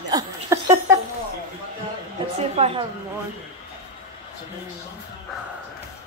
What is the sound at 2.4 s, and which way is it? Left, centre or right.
Speech, centre.